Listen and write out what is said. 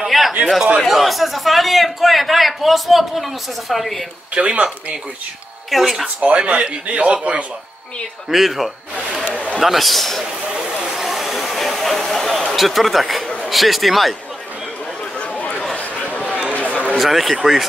Ja. Jeste. Puno se zahvaljujem, ko je daje poslo, puno mu se zahvaljujem. Kelima Minković. Kelima. Huskic Ajma i Jolković. Midho. Danas. Četvrtak, 6. maj. Za neke koji